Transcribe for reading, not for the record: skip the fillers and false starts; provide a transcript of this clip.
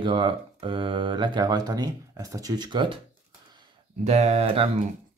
Le kell hajtani ezt a csücsköt, de nem.